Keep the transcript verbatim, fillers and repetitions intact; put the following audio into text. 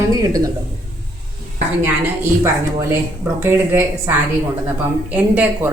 ഭംഗി കിട്ടുന്നുണ്ടോ? അപ്പം ഞാൻ ഈ പറഞ്ഞ പോലെ ബ്രൊക്കേഡിന്റെ സാരി കൊണ്ടുവന്നപ്പം എന്റെ.